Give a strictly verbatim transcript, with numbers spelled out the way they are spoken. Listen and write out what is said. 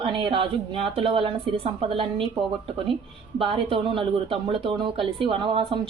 అనే రాజు జ్ఞాతుల వలన సిరి సంపదలన్నీ పోగొట్టుకుని భార్యతోనూ నలుగురు తమ్ములతోనూ కలిసి వనవాసం.